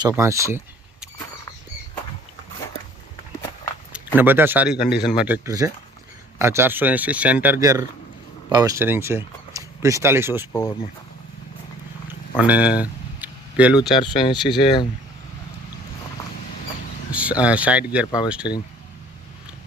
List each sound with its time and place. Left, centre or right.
0.2 s speech: centre
3.9 s speech: centre
10.5 s speech: centre
12.4 s speech: centre
13.9 s speech: centre
17.1 s speech: centre